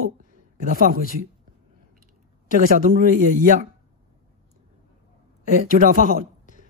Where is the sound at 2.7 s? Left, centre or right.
Right.